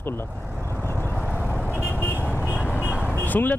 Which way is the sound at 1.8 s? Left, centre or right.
Left.